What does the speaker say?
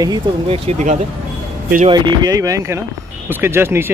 ही तो तुमको एक चीज़ दिखा दे, ये जो IDBI bank है ना, उसके जस्ट नीचे।